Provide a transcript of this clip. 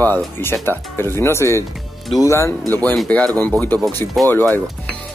Y ya está. Pero si no se dudan, lo pueden pegar con un poquito de Poxipol o algo.